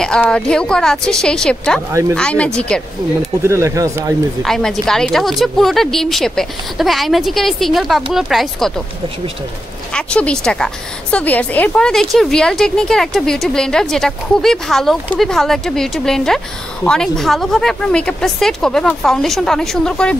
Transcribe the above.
ঢেউ করা আছে সেই শেপটা আই ম্যাজিকের, মানে প্রতিটা লেখা আছে I magic. I magic. আর এটা হচ্ছে পুরোটা ডিম শেপে। তবে আই ম্যাজিকের এই সিঙ্গেল পাপগুলোর প্রাইস কত? 120 টাকা। 120 টাকা। সো ভিউয়ার্স, এরপরে দেখছি রিয়াল টেকনিকের একটা বিউটি ব্লেন্ডার, যেটা খুবই ভালো, খুবই ভালো একটা বিউটি ব্লেন্ডার। অনেক ভালোভাবে আপনার মেকআপটা সেট করবে এবং ফাউন্ডেশনটা অনেক সুন্দর করে।